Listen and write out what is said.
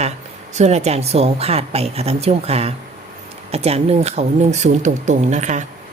ส่วนอาจารย์ 2 พลาดไปค่ะท่านผู้ชมค่ะ อาจารย์ 1 เข้า 10 ตรงๆ นะคะ